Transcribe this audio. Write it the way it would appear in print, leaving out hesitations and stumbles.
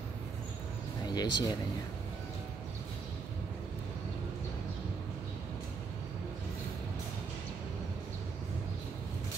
Này dãy xe này nha.